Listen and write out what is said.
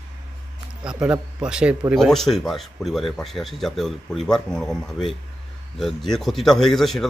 আপনারা পাশে পরিবার? অবশ্যই পরিবারের পাশে আসি, যাতে ওদের পরিবার কোনো রকমভাবে যে ক্ষতিটা হয়ে গেছে সেটা।